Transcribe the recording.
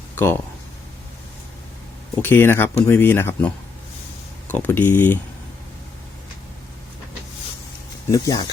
ก็ โอเคนะครับเพื่อนๆพี่นะครับเนาะ ก็พอดี นึกอยาก